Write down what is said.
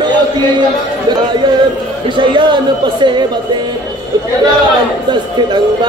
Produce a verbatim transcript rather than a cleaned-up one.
विषयानुपसेवते उत्क्रामन्तस्थितं।